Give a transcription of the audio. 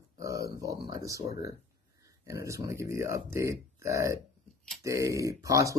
Involving my disorder. And I just want to give you the update that they possibly